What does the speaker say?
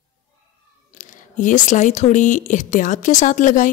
ये सिलाई थोड़ी एहतियात के साथ लगाएं।